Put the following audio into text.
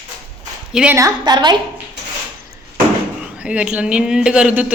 ఇదేనా తర్వాయి? ఇక ఇట్లా నిండుగా రుద్దుతూ.